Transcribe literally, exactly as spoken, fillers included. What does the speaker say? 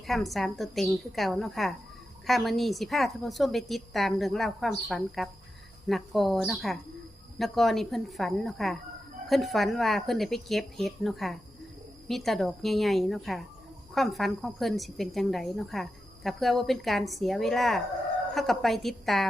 ข้ามสามตัวเต็งคือเก่าเนาะค่ะ ค่ะมื้อนี้สิพาท่านผู้ชมไปติดตามเรื่องเล่าวความฝันกับ นักกอเนาะค่ะ นักกอนี่เพิ่นฝันเนาะค่ะ เพิ่นฝันว่าเพิ่นได้ไปเก็บเห็ดเนาะค่ะ มีแตะดอกใหญ่ๆเนาะค่ะ ความฝันของเพิ่นสิเป็นจังไดเนาะค่ะก็เพื่อว่าเป็นการเสียเวลาเฮาก็ไปติดตาม